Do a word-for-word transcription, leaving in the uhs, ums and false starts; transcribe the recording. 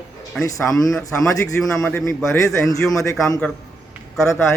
आणि साम सामाजिक जीवनामध्ये मी बरेच एन जी ओमध्ये काम कर करत आहे.